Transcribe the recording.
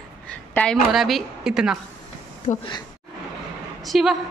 Time हो रहा अभी इतना। तो शिवा।